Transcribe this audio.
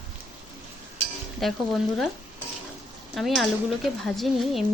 দেখো বন্ধুরা, আমি আলুগুলোকে ভাজিনি, এমনি।